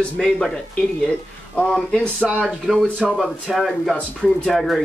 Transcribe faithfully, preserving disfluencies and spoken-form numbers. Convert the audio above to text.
Just made like an idiot. Um, inside, you can always tell by the tag, we got Supreme tag right